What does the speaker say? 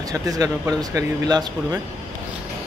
छत्तीसगढ़ में प्रवेश करिए बिलासपुर में।